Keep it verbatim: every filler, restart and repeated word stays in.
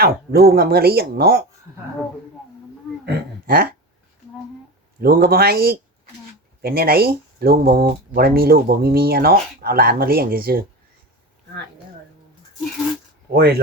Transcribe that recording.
อ้าลุงอะเมื่อเลี้ยงเนาะ ฮะ ลุงก็บ่ให้อีก เป็นแนวไหนลุงบ่บ่ได้มีลูกบ่มีเมียเนาะเอาหลานมาเลี้ยงซื่อ หายแล้วลุง โอ้ย